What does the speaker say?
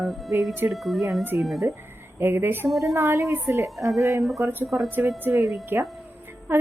വേവിച്ചെടുക്കുകയാണ് ചെയ്യുന്നത്. ഏകദേശം ഒരു 4 വിസിൽ, അത് കഴിയുമ്പോൾ കുറച്ച് കുറച്ച് വെച്ച് വേവിക്കുക.